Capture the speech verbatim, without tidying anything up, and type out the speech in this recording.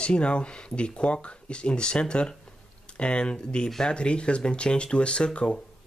See now the clock is in the center and the battery has been changed to a circle.